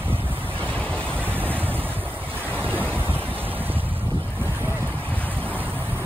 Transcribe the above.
(no speech)